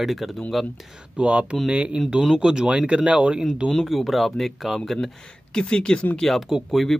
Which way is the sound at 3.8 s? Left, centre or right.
Centre.